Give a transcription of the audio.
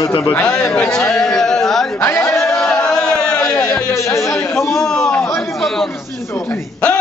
Allez, petit. Aïe, aïe, aïe, aïe, aïe, aïe, aïe. Comment? Il est pas bon, le 6.